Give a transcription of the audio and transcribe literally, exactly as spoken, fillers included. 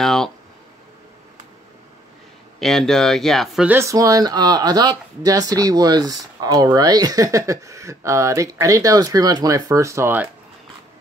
Out. And uh, yeah, for this one, uh, I thought Destiny was alright. uh, I think, I think that was pretty much when I first saw it.